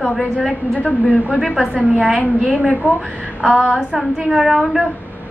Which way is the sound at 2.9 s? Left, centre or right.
Centre.